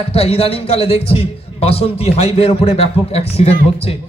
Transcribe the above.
একটা ইদানিংকালে দেখছি বাসন্তী হাইওয়ের উপরে ব্যাপক অ্যাক্সিডেন্ট হচ্ছে।